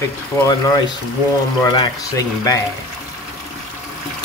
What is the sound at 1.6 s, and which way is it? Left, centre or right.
Speech, centre.